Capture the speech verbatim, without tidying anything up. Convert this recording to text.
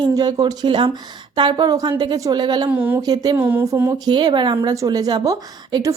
Enjoy করছিলাম। তারপর ওখান থেকে চলে গেলাম মোমো খেতে। মোমো ফোমো খেয়ে এবার আমরা চলে যাব একটু।